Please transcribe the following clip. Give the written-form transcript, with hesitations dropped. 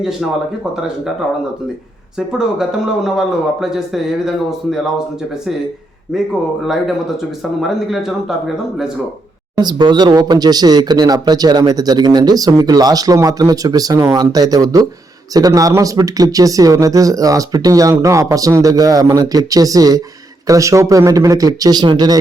చేసిన వాళ్ళకి కొత్త రేషన్ కార్డు రావడం జరుగుతుంది. సో ఇప్పుడు గతంలో ఉన్న వాళ్ళు అప్లై చేస్తే ఏ విధంగా వస్తుంది, ఎలా వస్తుంది చెప్పేసి మీకు లైవ్ డెమోతో చూపిస్తాను. మరింత క్లియర్ చేయడం టాపిక్ వెళ్దాం, let's go. Browser open చేసి ఇక్కడ నేను అప్లై చేయడం అయితే జరిగిందండి. సో మీకు లాస్ట్లో మాత్రమే చూపిస్తాను, అంత అయితే వద్దు. సో ఇక్కడ normal split click చేసి ఎవరినైతే స్ప్లిట్టింగ్ చేయాలనుకుంటున్నామో ఆ పర్సన్ దగ్గర మనం క్లిక్ చేసి ఇక్కడ షో పేమెంట్ మీద క్లిక్ చేసిన వెంటనే.